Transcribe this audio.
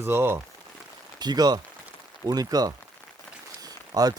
그래서 비가 오니까.